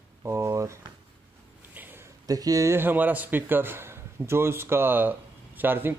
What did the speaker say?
और देखिए ये है हमारा स्पीकर, जो इसका चार्जिंग।